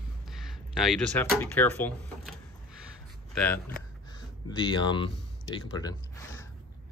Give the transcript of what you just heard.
Now you just have to be careful that the, yeah, you can put it in.